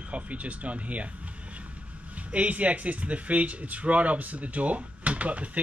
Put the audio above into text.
Coffee just on here. Easy access to the fridge, it's right opposite the door. We've got the